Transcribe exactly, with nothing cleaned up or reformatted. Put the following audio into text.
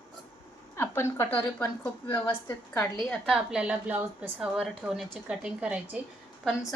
आपण कटोरी पण खूप व्यवस्थित काढली. आता आपल्याला ब्लाऊज पिसावर ठेवण्याची कटिंग करायची. पण.